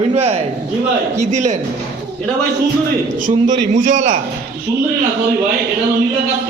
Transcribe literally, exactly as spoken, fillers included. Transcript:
রবিন ভাই। জি ভাই। কি দিলেন? এটা ভাই সুন্দরী। সুন্দরী মুজওয়ালা। সুন্দরী না, সরি ভাই, এটা হলো নীলা।